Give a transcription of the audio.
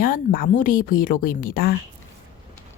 마무리 브이로그입니다.